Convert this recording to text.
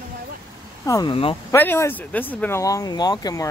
I don't know. But anyways, this has been a long walk and we're